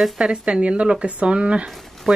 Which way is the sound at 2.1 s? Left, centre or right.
Centre.